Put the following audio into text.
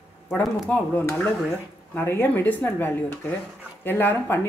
உடம்புக்கும் அவ்வளோ நல்லது. நிறைய மெடிசினல் வேல்யூ இருக்குது. எல்லாரும் பண்ணி.